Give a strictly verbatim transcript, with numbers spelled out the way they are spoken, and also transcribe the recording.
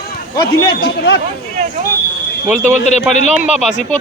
বলতে বলতে রেফারি লম্বা বাসি।